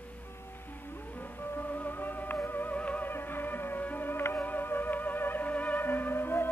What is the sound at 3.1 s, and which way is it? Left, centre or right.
Music, left.